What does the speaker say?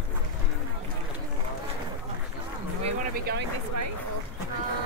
Do we want to be going this way?